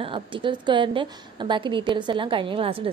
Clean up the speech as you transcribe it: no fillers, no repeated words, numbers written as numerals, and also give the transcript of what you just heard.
Optical സ്ക്വയറിന്റെ ബാക്കി details എല്ലാം കഴിഞ്ഞ ക്ലാസ്.